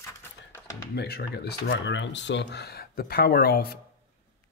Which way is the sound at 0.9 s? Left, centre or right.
Left.